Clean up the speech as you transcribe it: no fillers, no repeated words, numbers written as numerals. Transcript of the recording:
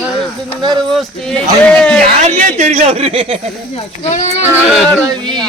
யாருனே தெரியல அவரு.